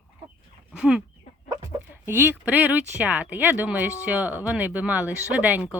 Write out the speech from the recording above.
їх приручати. Я думаю, що вони би мали швиденько.